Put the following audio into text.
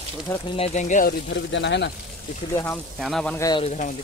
उधर खाली नहीं देंगे और इधर भी देना है ना, इसलिए हम सियाना बन गए और इधर हम।